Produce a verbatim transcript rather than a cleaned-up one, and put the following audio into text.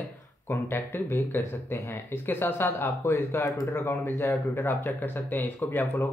Contact भी कर सकते हैं। इसके साथ साथ आपको इसका ट्विटर अकाउंट मिल जाएगा, ट्विटर आप चेक कर सकते हैं, इसको भी आप फॉलो।